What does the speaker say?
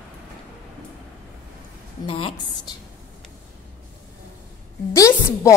Next. This